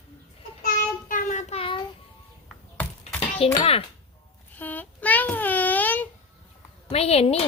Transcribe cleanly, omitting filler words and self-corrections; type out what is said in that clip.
ตาตามมาเปล่า กินไหมล่ะ ไม่เห็น ไม่เห็นนี่